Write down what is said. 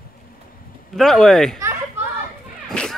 That way.